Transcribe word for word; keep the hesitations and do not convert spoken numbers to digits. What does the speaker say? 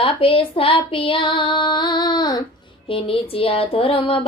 બાપે સ્થાપિયા, હે નીચિયા ધર્મ.